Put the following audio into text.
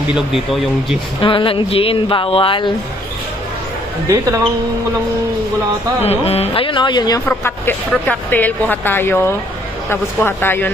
Bilog dito, yung gin. Walang gin, bawal. Hindi, talagang wala ata, ano? Ayun oh, yun yung fruit cocktail, kuha tayo. Tapos kuha tayo.